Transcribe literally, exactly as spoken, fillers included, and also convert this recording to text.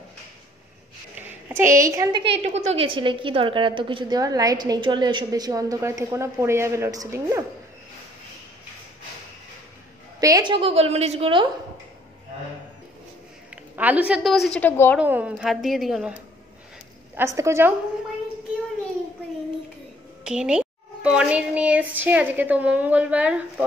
আচ্ছা এইখান থেকে এইটুকু তো গেছিলে, কি দরকার এত কিছু দেওয়ার? লাইট নেই, চলে এসো, বেশি অন্ধকারে থেকো না, পড়ে যাবে লোডশেডিং না। পেয়েছো গো গোলমরিচ গুঁড়ো? আলু সেদ্ধ বসেছে, এটা গরম, হাত দিয়ে দিও না, আস্তে করে যাও। কে নেই? পনির নিয়ে এসছে, আজকে তো মঙ্গলবার।